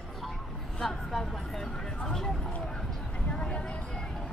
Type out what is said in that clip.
That's my favourite.